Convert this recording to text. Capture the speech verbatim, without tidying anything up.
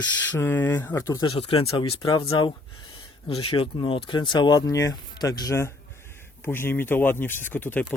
Już Artur też odkręcał i sprawdzał, że się od, no, odkręca ładnie, także później mi to ładnie wszystko tutaj.